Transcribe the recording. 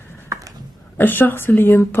الشخص اللي ينتظر.